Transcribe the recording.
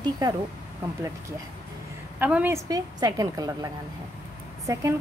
का रो कंप्लीट किया है। अब हमें इस पर सेकंड कलर लगाना है। सेकंड।